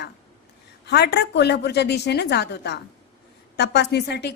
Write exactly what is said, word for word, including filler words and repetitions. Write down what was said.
हा ट्रक कोल्हापूरच्या दिशेने जात होता. तपासणीसाठी.